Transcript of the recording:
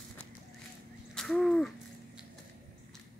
Whew.